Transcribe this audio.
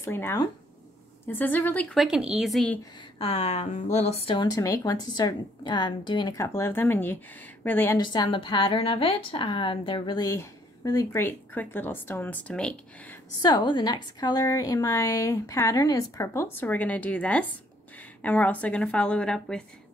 Now, this is a really quick and easy little stone to make. Once you start doing a couple of them and you really understand the pattern of it, they're really, really great quick little stones to make. So the next color in my pattern is purple, so we're going to do this, and we're also going to follow it up with